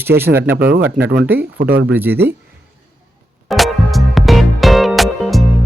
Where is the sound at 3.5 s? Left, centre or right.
Centre.